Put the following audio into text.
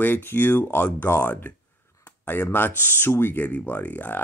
To you on God, I am not suing anybody.